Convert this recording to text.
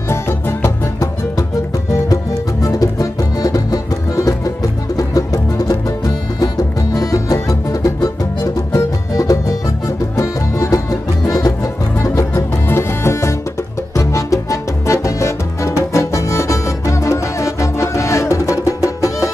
(no speech)